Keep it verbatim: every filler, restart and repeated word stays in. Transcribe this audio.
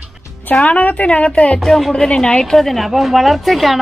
ചാണകത്തിനകത്ത് ഏറ്റവും കൂടുതൽ നൈട്രജൻ, അപ്പം വളർച്ചയ്ക്കാണ്.